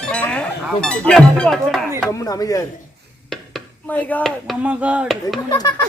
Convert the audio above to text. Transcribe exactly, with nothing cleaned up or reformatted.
எப்படி வச்சனா? கம்முன்னு அமைதியா இரு. My God. Oh my God.